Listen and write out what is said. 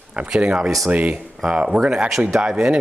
I'm kidding, obviously. We're gonna actually dive in and